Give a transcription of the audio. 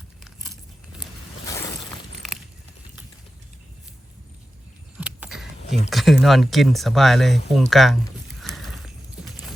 กิ้งกือนอนกินสบายเลยพุงกลาง